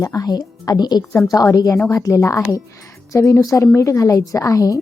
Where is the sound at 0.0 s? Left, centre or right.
Left.